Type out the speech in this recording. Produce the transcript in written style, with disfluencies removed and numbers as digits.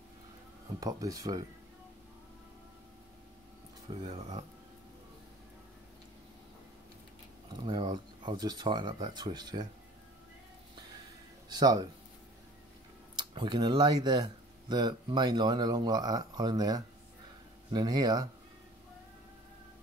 and pop this through there like that. Now I'll just tighten up that twist, yeah. So we're going to lay the main line along like that on there, and then here.